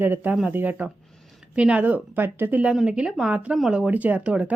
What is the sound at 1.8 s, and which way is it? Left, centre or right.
Speech, right.